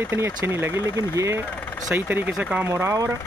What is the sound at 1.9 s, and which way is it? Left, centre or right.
Speech, right.